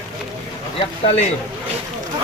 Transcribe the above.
41.